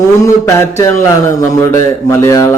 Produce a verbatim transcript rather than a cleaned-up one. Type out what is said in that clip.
മൂന്ന് പാറ്റേണിലാണ് നമ്മളുടെ മലയാള.